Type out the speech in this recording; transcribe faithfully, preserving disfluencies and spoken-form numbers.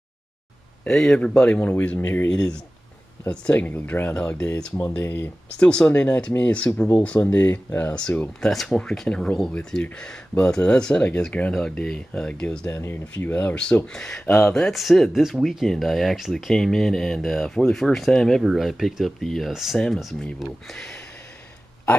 Hey everybody, One Wisdom here. It is, that's technically Groundhog Day. It's Monday, still Sunday night to me. It's Super Bowl Sunday, uh, so that's what we're gonna roll with here. But uh, that said, I guess Groundhog Day uh, goes down here in a few hours. So uh, that said, this weekend I actually came in and uh, for the first time ever, I picked up the uh, Samus Amiibo. I